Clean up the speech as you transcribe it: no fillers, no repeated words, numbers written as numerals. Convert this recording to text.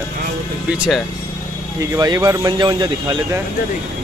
हाँ, वो तो पीछे है। ठीक है भाई, एक बार मंजा वंजा दिखा लेते हैं।